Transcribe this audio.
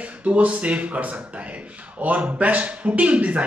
तो वो सेव कर सकता है। और best footing design.